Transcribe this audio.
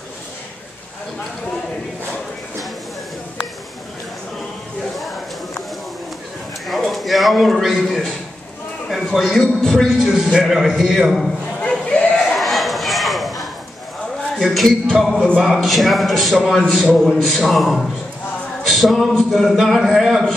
Yeah, I want to read this. And for you preachers that are here, you keep talking about chapter so-and-so in Psalms. Psalms does not have